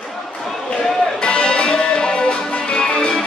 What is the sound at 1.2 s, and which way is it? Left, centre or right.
Music, left.